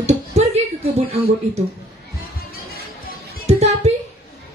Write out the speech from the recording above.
Untuk pergi ke kebun anggur itu. Tetapi